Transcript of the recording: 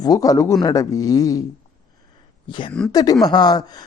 కలుగునడవి. ఎంతటి మహా